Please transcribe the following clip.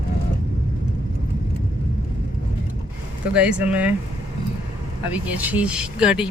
તો ગાઈઝ, અમે આવી ગયા છીએ ગાડી.